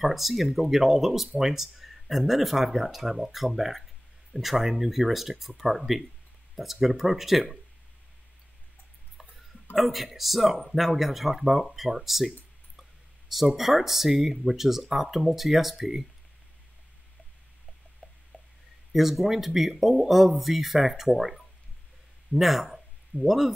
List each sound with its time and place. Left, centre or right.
0.0 s speech: centre
9.8 s speech: centre
13.6 s speech: centre
18.3 s a sound: left
18.9 s speech: centre